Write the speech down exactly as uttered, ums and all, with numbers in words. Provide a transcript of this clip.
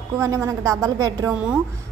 తక్కువనే మనకు double bedroom.